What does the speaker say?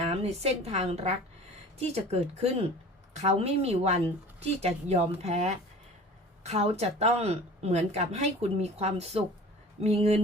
ำในเส้นทางรักที่จะเกิดขึ้น เขาไม่มีวันที่จะยอมแพ้ เขาจะต้องเหมือนกับให้คุณมีความสุข มีเงิน